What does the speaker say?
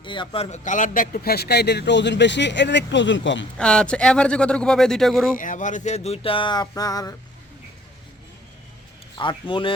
এই আপনার কালারটা একটু ফ্যাসকা, এটার একটু ওজন বেশি, এটার একটু ওজন কম। আচ্ছা, এভারেজে কতটুকু পাবে দুইটা গরু? এভারেজে দুইটা আপনার 8 মনে।